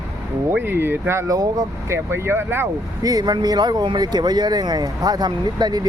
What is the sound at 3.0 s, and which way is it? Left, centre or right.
Speech, right.